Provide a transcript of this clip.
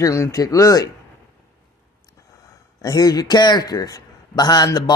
Lunatic Louie. And here's your characters. Behind the